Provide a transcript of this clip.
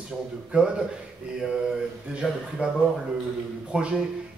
De code et déjà de prime abord, le projet.